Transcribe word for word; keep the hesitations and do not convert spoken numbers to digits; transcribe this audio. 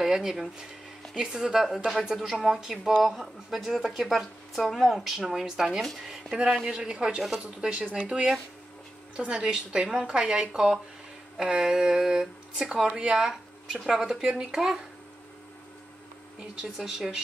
Ja nie wiem. Nie chcę dawać za dużo mąki, bo będzie to takie bardzo mączne moim zdaniem. Generalnie jeżeli chodzi o to, co tutaj się znajduje, to znajduje się tutaj mąka, jajko, yy, cykoria, przyprawa do piernika i czy coś jeszcze.